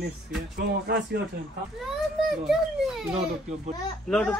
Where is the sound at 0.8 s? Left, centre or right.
Right.